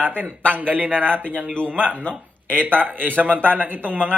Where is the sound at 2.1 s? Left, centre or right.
Left.